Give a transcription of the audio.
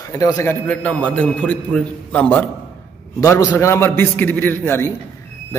এটা হচ্ছে গাড়ি প্লেট নাম্বার, দেখুন ফরিদপুরের নাম্বার, 10 বছরের নাম্বার, 20 কেডিপির গাড়ি।